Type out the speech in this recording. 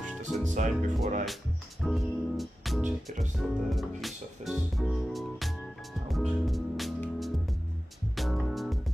Push this inside before I take the rest of the piece of this out.